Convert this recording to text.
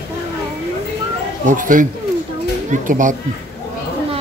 Magst du den? Mit Tomaten?